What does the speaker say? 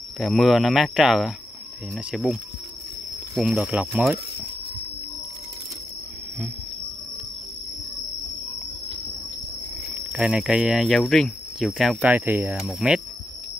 Và mưa nó mát trời thì nó sẽ bung đợt lọc mới. Cây này cây dâu riêng, chiều cao cây thì 1 mét.